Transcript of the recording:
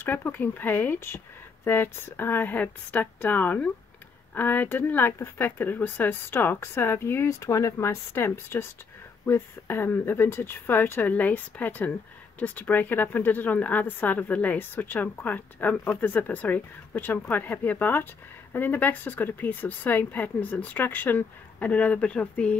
Scrapbooking page that I had stuck down. I didn't like the fact that it was so stark, so I've used one of my stamps just with a vintage photo lace pattern just to break it up, and did it on the other side of the lace, which I'm quite of the zipper, sorry, which I'm quite happy about. And then the back's just got a piece of sewing patterns instruction and another bit of the